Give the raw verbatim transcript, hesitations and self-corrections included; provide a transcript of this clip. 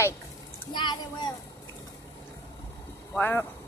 Yeah, they will. Wow.